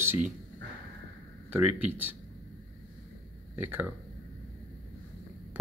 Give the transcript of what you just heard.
See the repeat echo.